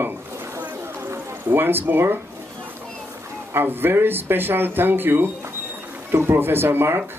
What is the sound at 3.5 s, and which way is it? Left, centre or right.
Speech, right.